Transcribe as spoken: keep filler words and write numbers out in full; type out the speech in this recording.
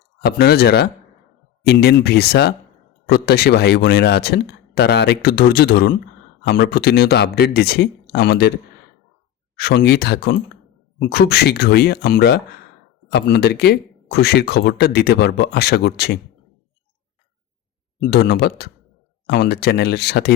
আপনারা যারা Indian visa প্রত্যাশী ভাই বোনেরা আছেন, তারা আরেকটু ধৈর্য ধরুন। আমরা প্রতিনিয়ত আপডেট দিচ্ছি, আমাদের সঙ্গেই থাকুন। খুব শীঘ্রই আমরা আপনাদেরকে খুশির খবরটা দিতে পারবো আশা করছি। ধন্যবাদ আমাদের চ্যানেলের সাথেই।